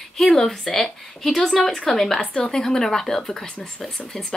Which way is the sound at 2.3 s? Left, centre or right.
Left.